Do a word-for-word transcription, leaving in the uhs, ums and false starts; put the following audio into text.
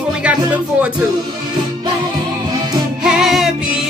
What we got to look forward to. Happy.